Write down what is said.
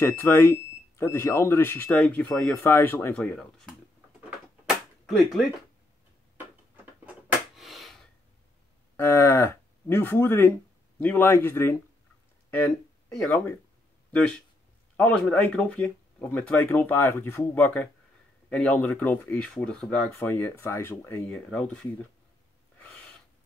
Z2, dat is je andere systeempje van je vijzel en van je rotofieder. Klik, klik. Nieuw voer erin, nieuwe lijntjes erin. En je kan weer. Dus alles met één knopje, of met twee knoppen eigenlijk, je voerbakken. En die andere knop is voor het gebruik van je vijzel en je rotofieder.